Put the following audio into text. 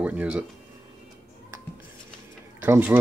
Wouldn't use it. Comes with